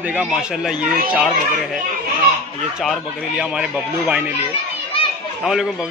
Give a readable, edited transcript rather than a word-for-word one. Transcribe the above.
देखा माशाल्लाह ये 4 बकरे हैं, ये 4 बकरे लिए हमारे बबलू भाई ने लिए। अस्सलाम वालेकुम।